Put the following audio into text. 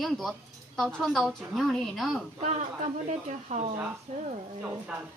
Nhưng tua tao chọn tao chỉ nhau đi nữa. Có bố đây cho họ.